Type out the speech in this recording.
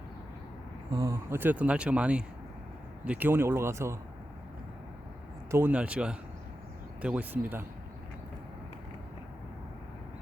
어쨌든 날씨가 많이 이제 기온이 올라가서 더운 날씨가 되고 있습니다.